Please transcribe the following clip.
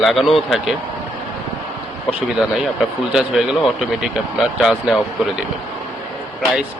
লাগানোও থাকে অসুবিধা নাই, আপনার ফুল চার্জ হয়ে গেল অটোমেটিক আপনার চার্জ নেওয়া অফ করে দেবে। প্রাইস।